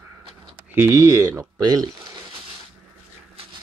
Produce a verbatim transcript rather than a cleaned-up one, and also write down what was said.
Hieno peli.